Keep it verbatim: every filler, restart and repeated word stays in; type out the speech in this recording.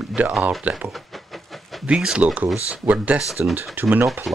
De Aar depot. These locos were destined to monopolize.